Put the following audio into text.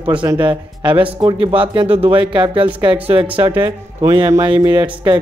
है। Average score की बात करें तो दुबई कैपिटल्स का 161 है, तो वहीं MI Emirates का।